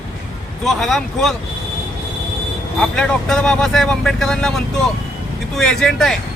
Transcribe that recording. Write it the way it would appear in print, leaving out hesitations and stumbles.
जो हरामखोर आपल्या डॉक्टर बाबासाहेब आंबेडकरांना म्हणतो की तू एजंट आहे.